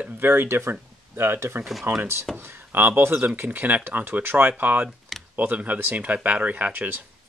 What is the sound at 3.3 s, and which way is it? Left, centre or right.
Speech, right.